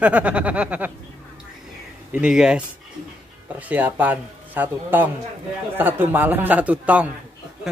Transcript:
Ini guys, persiapan satu tong, satu malam satu tong.